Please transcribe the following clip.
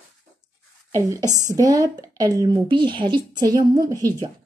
الأسباب المبيحة للتيمم هي.